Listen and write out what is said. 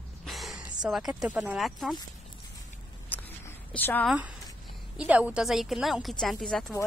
Szóval kettő padon láttam. És a ideút az egyébként nagyon kicentizett volt.